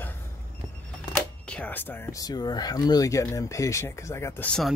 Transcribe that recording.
Cast iron sewer. I'm really getting impatient because I got the sun